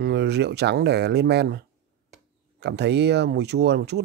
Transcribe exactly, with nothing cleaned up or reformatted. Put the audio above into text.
Rượu trắng để lên men mà. Cảm thấy mùi chua một chút.